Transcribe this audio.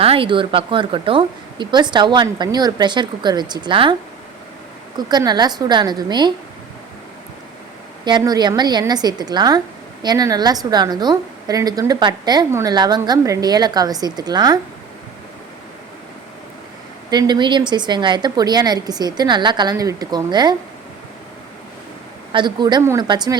இது ஒரு பக்கம் இருக்கட்டும். இப்போ ஸ்டவ் ஆன் பண்ணி ஒரு ப்ரெஷர் குக்கர் வச்சுக்கலாம். குக்கர் நல்லா சூடானதுமே 200 ml எண்ணெய் சேர்த்துக்கலாம். எண்ணெய் நல்லா சூடானதும் 2 துண்டு பட்டை, 3 லவங்கம், 2 ஏலக்காவை சேர்த்துக்கலாம். 2 மீடியம் சைஸ் வெங்காயத்தை பொடியாக நறுக்கி சேர்த்து நல்லா கலந்து விட்டுக்கோங்க. அது கூட 3 பச்சை